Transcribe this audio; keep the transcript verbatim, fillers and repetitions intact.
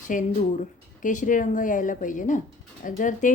शेंदूर, केशरी रंग यायला पाहिजे ना. जर ते.